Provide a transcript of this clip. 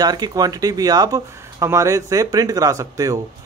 1000 की क्वांटिटी भी आप हमारे से प्रिंट करा सकते हो।